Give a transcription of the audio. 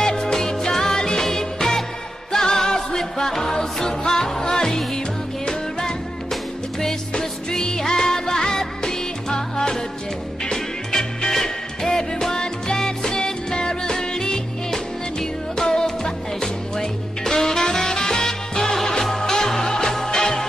Let's be jolly, deck the halls with boughs of holly, rocking around the Christmas tree. Have a happy holiday. Everyone dancing merrily in the new old-fashioned way.